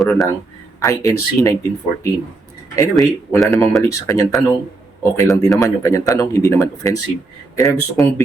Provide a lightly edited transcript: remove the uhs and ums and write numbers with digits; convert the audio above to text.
Ng INC 1914. Anyway, wala namang mali sa kanyang tanong. Okay lang din naman yung kanyang tanong, hindi naman offensive. Kaya gusto kong